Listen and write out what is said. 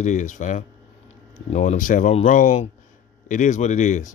It is, fam. You know what I'm saying? If I'm wrong, it is what it is.